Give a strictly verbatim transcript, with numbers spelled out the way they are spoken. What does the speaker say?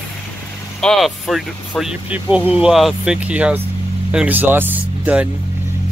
Uh, for, for you people who uh, think he has an exhaust done.